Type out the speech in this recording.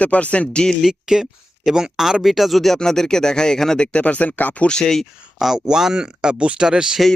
পারছেন ডি লিগকে। এবং আরবিটা যদি আপনাদেরকে দেখায়, এখানে দেখতে পাচ্ছেন কাফুর সেই ওয়ান বুস্টারের সেই